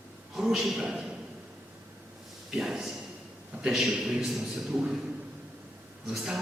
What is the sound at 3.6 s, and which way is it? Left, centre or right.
A man's voice, centre.